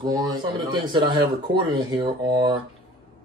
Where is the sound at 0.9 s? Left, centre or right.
Centre.